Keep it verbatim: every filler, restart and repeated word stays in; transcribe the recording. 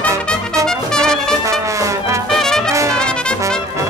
(no speech)